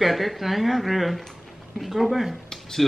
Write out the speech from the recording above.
Got that thing out there. Go back. See.